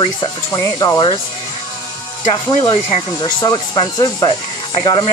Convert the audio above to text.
Set for $28. Definitely love these hand creams. They're so expensive, but I got them in